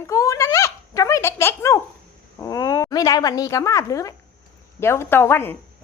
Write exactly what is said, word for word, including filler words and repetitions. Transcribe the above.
กูนั่นแหละจะไม่เด็กๆนู่นโอ้ไม่ได้วันนี้ก็มาหรือไม่ เดี๋ยวต่อวัน